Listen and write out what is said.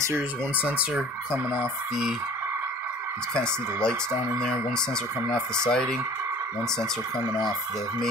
One sensor coming off the, you can kind of see the lights down in there. One sensor coming off the siding, one sensor coming off the main.